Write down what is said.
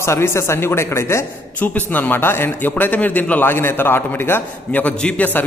Services అన్ని కూడా ఇక్కడైతే చూపిస్తుంది అనమాట. అండ్ ఎప్పుడైతే మీరు దీంట్లో లాగిన్ అవుతారో ఆటోమేటిక్గా మీ యొక్క GPS.